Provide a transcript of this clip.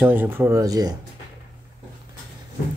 정식 풀어라지.